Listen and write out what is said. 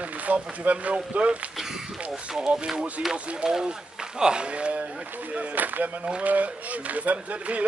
Hengestad på 25,08. Og så har vi OSI også i mål. Det gikk Dremmenhove 25,34.